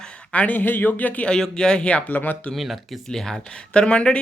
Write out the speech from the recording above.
आणि हे योग्य की अयोग्य हे आपलं मत तुम्ही नक्कीच लिहाल. तर मंडळी.